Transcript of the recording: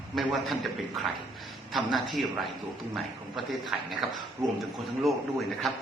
ไม่ว่าท่านจะเป็นใครทำหน้าที่อะไรอยู่ตรงไหนของประเทศไทยนะครับ รวมถึงคนทั้งโลกด้วยนะครับ